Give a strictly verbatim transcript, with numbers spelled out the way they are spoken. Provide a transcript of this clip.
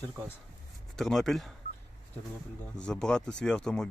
Черкас. В Тернопіль. В Тернопіль, да. Забрати свій автомобіль.